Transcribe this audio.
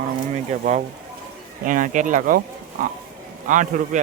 મારા મમ્મી કે ભાવ એના કેટલા કહું? 8 રૂપિયા.